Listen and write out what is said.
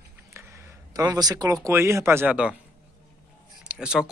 Então você colocou aí, rapaziada, ó. É só